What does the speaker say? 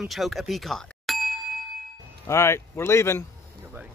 Choke a peacock. All right, we're leaving.